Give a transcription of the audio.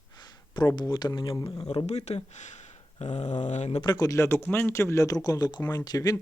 пробувати на ньому робити. Наприклад, для документів, для друку документів він.